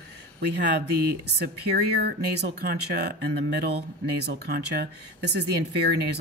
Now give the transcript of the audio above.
We have the superior nasal concha and the middle nasal concha. This is the inferior nasal.